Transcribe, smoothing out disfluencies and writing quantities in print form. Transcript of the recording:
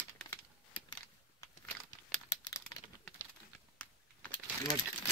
Вот.